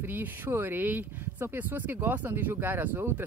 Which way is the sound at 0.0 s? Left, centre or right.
Right.